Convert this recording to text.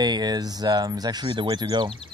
Is actually the way to go.